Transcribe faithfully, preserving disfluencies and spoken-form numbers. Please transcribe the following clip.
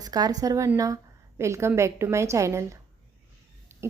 नमस्कार सर्वांना, welcome back to my channel.